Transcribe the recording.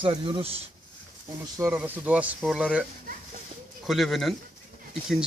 Yunus Uluslararası Doğa Sporları Kulübü'nün ikinci